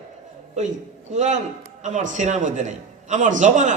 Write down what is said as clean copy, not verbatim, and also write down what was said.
ওই কোরআন আমার সেনার মধ্যে নেই, আমার জবান।